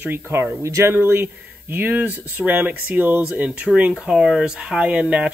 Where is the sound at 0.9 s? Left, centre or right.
Right.